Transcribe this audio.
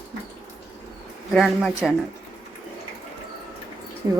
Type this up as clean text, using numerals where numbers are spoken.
Grandma channel.